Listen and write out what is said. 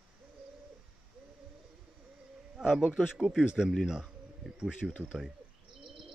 Albo ktoś kupił z Dęblina i puścił tutaj.